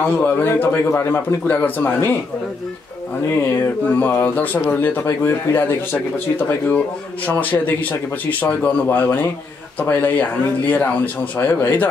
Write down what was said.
आउनुभयो भने तपाईँको बारेमा पनि कुरा गर्छौँ हामी। अनि दर्शकहरूले तपाईँको यो पीडा देखिसकेपछि, तपाईँको यो समस्या देखिसकेपछि सहयोग गर्नुभयो भने तपाईँलाई हामी लिएर आउनेछौँ सहयोग, है त।